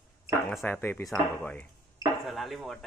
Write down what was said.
Sak ngesete pisan pokoke. Aja lali.